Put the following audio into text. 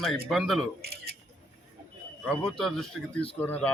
ఇబ్బందులు ప్రభుత్వ దృష్టికి తీసుకొని.